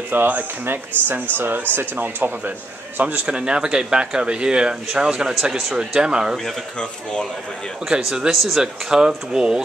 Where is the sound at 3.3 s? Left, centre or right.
Centre.